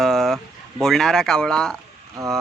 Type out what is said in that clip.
बोलणारा कावळा.